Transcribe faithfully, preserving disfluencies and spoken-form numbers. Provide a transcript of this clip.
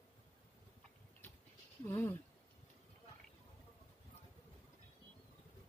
Mm.